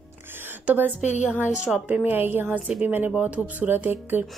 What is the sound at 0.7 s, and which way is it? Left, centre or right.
Speech, right.